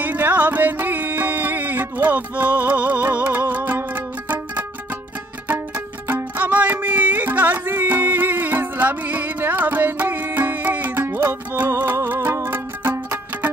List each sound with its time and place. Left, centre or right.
0.0 s music: right
6.0 s music: right